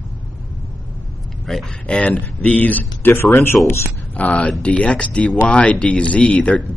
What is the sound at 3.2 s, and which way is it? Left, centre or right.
Speech, left.